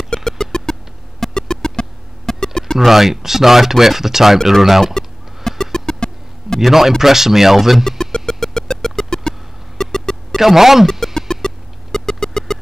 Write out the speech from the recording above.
Right, so now I have to wait for the time to run out. You're not impressing me, Elvin. Come on!